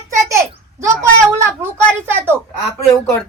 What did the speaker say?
છે તે. જો કોઈ એવું લફડું કર્યું છે તો. આપણે એવું.